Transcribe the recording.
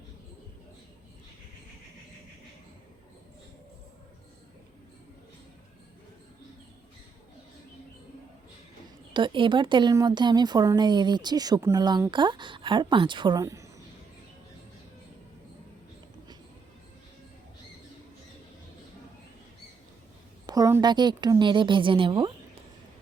তো এবার তেলের মধ্যে আমি ফোড়নে দিয়ে দিচ্ছি শুকনো লঙ্কা আর পাঁচ ফোড়ন। ফোড়নটাকে একটু নেড়ে ভেজে নেব।